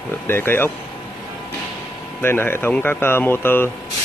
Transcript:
để cây ốc. Đây là hệ thống các motor.